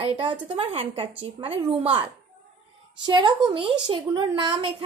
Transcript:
আর এটা হচ্ছে তোমার হ্যান্ডকারচিফ মানে রুমাল। সেরকমই সেগুলোর নাম।